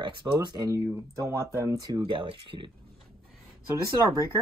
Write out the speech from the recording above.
Exposed and you don't want them to get electrocuted. So this is our breaker.